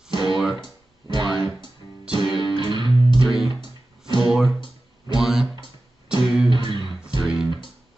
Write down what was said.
4, 1, 2, 3, 4, 1, 2, 3.